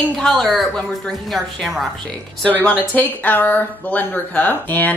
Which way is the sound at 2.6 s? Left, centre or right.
Left.